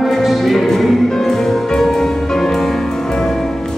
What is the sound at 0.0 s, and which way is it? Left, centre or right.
Music, centre.